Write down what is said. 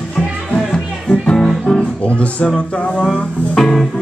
On the seventh hour.